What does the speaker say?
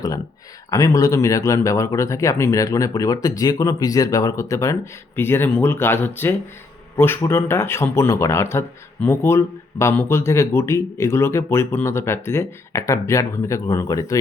আমি মূলত মিরাকুলান ব্যবহার করে থাকি। আপনি মিরাকুলানের পরিবর্তে যে কোনো পিজিআর ব্যবহার করতে পারেন। পিজিআরের মূল কাজ হচ্ছে প্রস্ফুটনটা সম্পূর্ণ করা, অর্থাৎ মুকুল বা মুকুল থেকে গুটি এগুলোকে পরিপূর্ণতা প্রাপ্তিতে একটা বিরাট ভূমিকা গ্রহণ করে। তো।